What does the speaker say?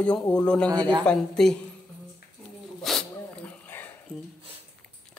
Yung ulo ng elepante.